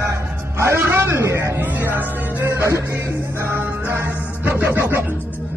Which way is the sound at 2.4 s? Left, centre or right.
Right.